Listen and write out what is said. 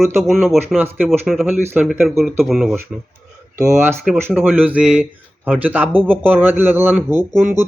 গুরুত্বপূর্ণ প্রশ্ন। আজকের প্রশ্নটা হলো ইসলাম শিক্ষার গুরুত্বপূর্ণ প্রশ্ন। তো আজকের প্রশ্নটা হলো যে হযরত আবু বকর রাদিয়াল্লাহু আনহু কোন